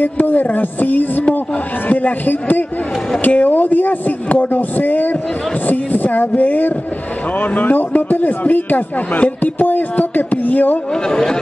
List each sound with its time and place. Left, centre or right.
0.0 s speech: left
11.1 s speech: centre